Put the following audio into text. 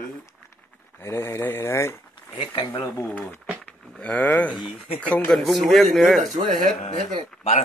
Hay đấy, hay đấy, hay đấy. Hết canh bắt đầu bù. Không cần vung viếc nữa. Hết.